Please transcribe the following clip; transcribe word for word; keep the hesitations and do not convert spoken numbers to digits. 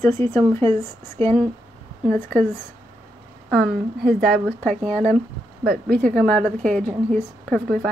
Still see some of his skin, and that's 'cause um, his dad was pecking at him, but we took him out of the cage and he's perfectly fine.